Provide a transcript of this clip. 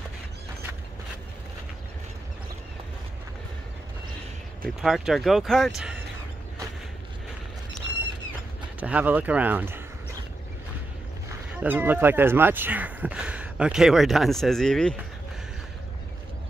We parked our go-kart to have a look around. Doesn't look like there's much. Okay, we're done, says Evie.